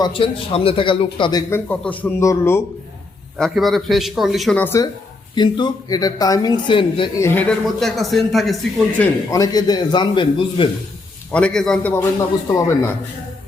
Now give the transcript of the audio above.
পাচ্ছেন সামনে থাকা লুকটা দেখবেন কত সুন্দর লুক, একেবারে ফ্রেশ কন্ডিশন আছে। কিন্তু এটা টাইমিং চেন, যে হেডের মধ্যে একটা চেন থাকে, চিকন চেন, অনেকে জানবেন বুঝবেন, অনেকে জানতে পারবেন না, বুঝতে পারবেন না।